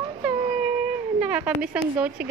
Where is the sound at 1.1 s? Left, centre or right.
Centre.